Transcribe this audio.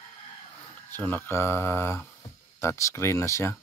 So naka touchscreen na siya.